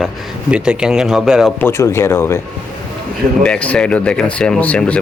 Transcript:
ভিতরে can can হবে আর প্রচুর ঘের হবে। ব্যাক সাইডও দেখেন same same to same.